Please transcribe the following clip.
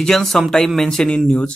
Region sometime mention in news.